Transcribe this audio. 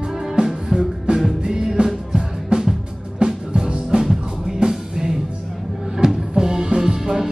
En fuck de dierentuin, dat was dan een goede date. De vogels fluiten.